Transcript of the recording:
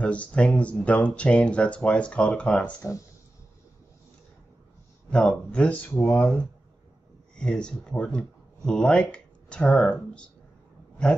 Those things don't change. That's why it's called a constant. Now this one is important. Like terms. That's